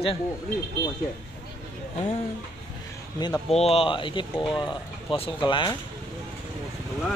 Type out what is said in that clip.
ចឹង ពណ៌នេះពណ៌ចេះ អូមានតែពណ៌អីគេពណ៌សូកូឡា។ ពណ៌សូកូឡា។